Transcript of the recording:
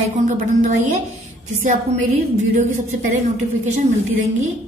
Icon का button दबाइए, जिससे आपको मेरी वीडियो की सबसे पहले नोटिफिकेशन मिलती रहेंगी।